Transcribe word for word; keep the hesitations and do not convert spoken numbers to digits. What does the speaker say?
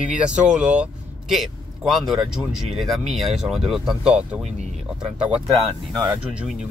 Vivi da solo? Che quando raggiungi l'età mia, io sono dell'ottantotto, quindi ho trentaquattro anni, no? Raggiungi quindi un